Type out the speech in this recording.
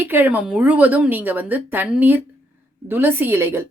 வெள்ளிக்கிழமை முழுவதும் நீங்கள் வந்து தண்ணீர், துளசி இலைகள்.